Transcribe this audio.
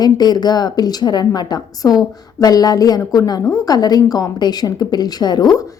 వాలంటీర్గా పిలిచారనమాట. సో వెళ్ళాలి అనుకున్నాను, కలరింగ్ కాంపిటీషన్కి పిలిచారు.